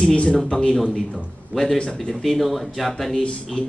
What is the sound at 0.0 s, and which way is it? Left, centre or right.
Speech, left.